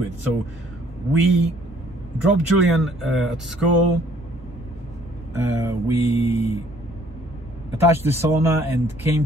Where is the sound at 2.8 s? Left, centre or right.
Centre.